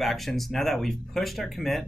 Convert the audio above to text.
Actions, now that we've pushed our commit.